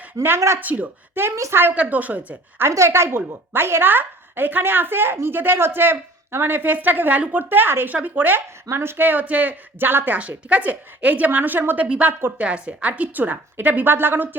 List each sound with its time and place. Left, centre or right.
0.3 s speech: right
0.6 s a woman's voice: right
2.6 s a woman's voice: right
6.6 s a woman's voice: right
7.9 s a woman's voice: right
8.7 s a woman's voice: right
9.9 s speech: right
10.2 s a woman's voice: right
12.9 s a woman's voice: right
13.9 s speech: right